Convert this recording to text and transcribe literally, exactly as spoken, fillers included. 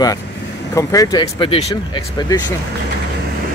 But compared to Expedition, Expedition.